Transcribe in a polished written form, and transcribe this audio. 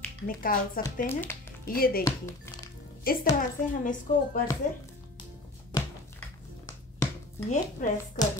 निकाल सकते हैं। ये देखिए, इस तरह से हम इसको ऊपर से ये प्रेस कर।